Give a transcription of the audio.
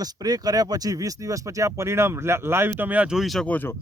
Spray કર્યા પછી 20 દિવસ પછી આ પરિણામ લાઈવ તમે આ જોઈ શકો છો.